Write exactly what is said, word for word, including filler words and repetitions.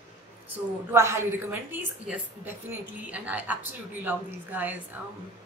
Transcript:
So do I highly recommend these? Yes, definitely, and I absolutely love these guys. Um,